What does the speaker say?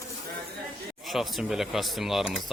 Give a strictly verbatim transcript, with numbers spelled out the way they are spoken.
Uşaq üçün belə kostyumlarımız da.